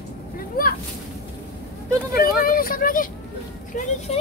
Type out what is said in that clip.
Ada dua. Tuh, satu lagi. Satu lagi ke sini.